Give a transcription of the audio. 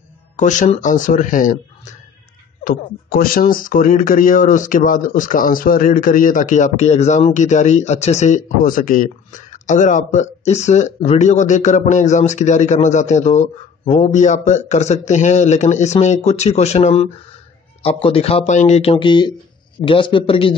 Question answer हैं। तो questions को रीड करिए और उसके बाद उसका आंसर रीड करिए ताकि आपकी एग्ज़ाम की तैयारी अच्छे से हो सके। अगर आप इस वीडियो को देखकर अपने एग्ज़ाम्स की तैयारी करना चाहते हैं तो वो भी आप कर सकते हैं, लेकिन इसमें कुछ ही क्वेश्चन हम आपको दिखा पाएंगे क्योंकि गैस पेपर की।